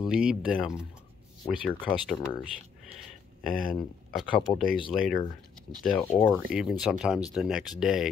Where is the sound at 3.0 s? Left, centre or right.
Centre.